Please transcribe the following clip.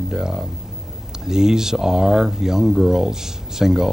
These are young girls, single.